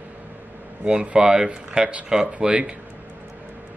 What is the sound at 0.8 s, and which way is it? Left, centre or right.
Speech, centre.